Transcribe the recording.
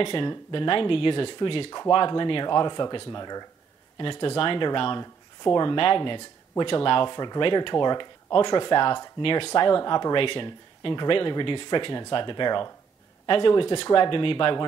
The 90 uses Fuji's quad linear autofocus motor, and it's designed around four magnets which allow for greater torque, ultra-fast, near silent operation, and greatly reduced friction inside the barrel. As it was described to me by one